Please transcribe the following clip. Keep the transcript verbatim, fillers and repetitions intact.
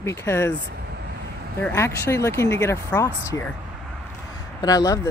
Because they're actually looking to get a frost here. But I love this.